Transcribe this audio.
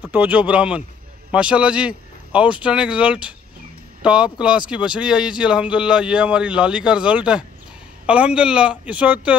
पटोजो ब्राह्मण। माशाल्लाह जी, outstanding result, top class की बछड़ी आई जी अल्हम्दुलिल्लाह। ये हमारी लाली का रिज़ल्ट है अल्हम्दुलिल्लाह। इस वक्त।